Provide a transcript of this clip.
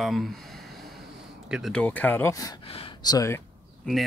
Get the door card off. So now.